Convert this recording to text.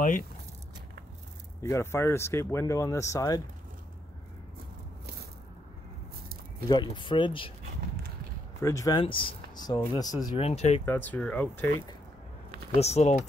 Light. You got a fire escape window on this side. You got your fridge vents. So this is your intake, that's your outtake. This little